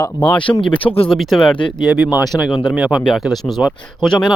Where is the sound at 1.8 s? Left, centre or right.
Centre.